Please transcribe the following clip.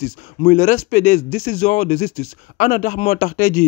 Muy le respect des décisions de justice. Ana tax moo tax tey jii.